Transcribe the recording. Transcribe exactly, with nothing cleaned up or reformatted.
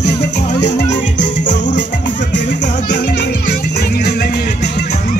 පායන්නේ කවුරු ඉස තෙල් ගාගන්නේ. සිංහලයේ.